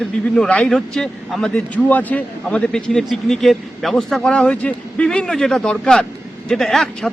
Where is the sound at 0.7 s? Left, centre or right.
Centre.